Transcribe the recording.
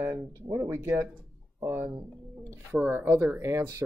And what do we get on for our other answer?